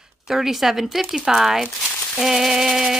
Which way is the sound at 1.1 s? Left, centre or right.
Centre.